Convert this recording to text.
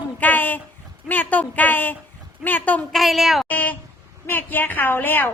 ไก่ แม่ต้มไก่ แม่ต้มไก่แล้ว แม่เกลี่ยข้าวแล้ว